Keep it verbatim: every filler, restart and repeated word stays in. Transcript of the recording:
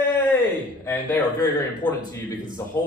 And they are very, very important to you because it's a whole